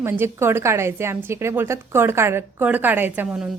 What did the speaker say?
म्हणजे कड काढायचे. आमच्या इकडे बोलतात कड काढायचा म्हणून.